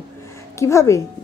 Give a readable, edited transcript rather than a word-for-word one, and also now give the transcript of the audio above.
কিভাবে?